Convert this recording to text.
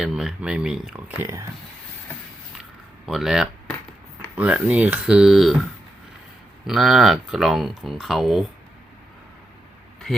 ไหมไม่มี โอเค หมดแล้ว และนี่คือ หน้ากล่องของเขา